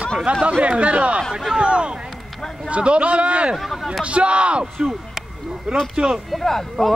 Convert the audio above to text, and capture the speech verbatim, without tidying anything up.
Na tobie, teraz! Dobrze, dobrze! Strzał! Robcio!